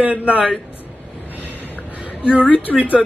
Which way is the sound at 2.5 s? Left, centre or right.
Left.